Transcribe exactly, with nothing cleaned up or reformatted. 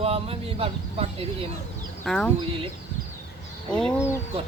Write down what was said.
ไม่มีบัตรบัตร เอ ที เอ็ม เอา อยู่เยเล็ก โอ้ กด